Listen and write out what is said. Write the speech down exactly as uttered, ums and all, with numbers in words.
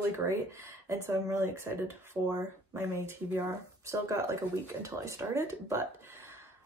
Really great, and so I'm really excited for my May T B R. Still got like a week until I start it, but